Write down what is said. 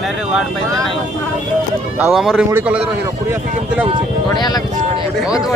Award ପାଇତେ ନାହିଁ। ଆଉ ଆମର ରିମୁଳି କଲେଜର ହିରୋ, ପୁରୀ ଆସିକି କେମିତି ଲାଗୁଛି? ବଢ଼ିଆ ଲାଗୁଛି, ବଢ଼ିଆ, ବହୁତ।